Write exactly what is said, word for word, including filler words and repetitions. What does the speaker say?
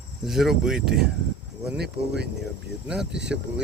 Зробити. Вони повинні об'єднатися були.